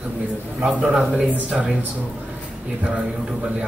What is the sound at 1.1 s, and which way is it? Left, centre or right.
Speech, right.